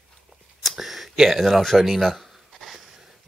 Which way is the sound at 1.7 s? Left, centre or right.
Centre.